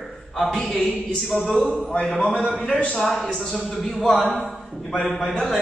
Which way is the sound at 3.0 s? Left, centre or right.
Centre.